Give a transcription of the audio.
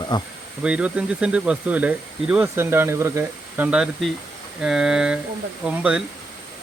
അപ്പോൾ 25 സെൻറ്റ് വസ്തുവിലെ 20 സെൻറ്റാണ് ഇവർക്ക് 2009-ൽ.